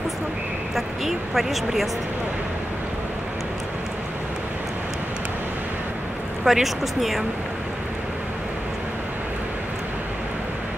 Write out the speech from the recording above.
Вкусно. Так, и Париж-Брест. Париж вкуснее.